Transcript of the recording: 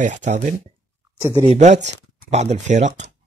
يحتضن تدريبات بعض الفرق.